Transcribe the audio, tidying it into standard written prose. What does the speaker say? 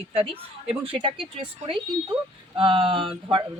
ইত্যাদি, এবং সেটাকে ট্রেস করেই কিন্তু।